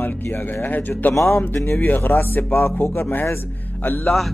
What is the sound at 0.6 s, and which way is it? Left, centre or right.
Speech, left.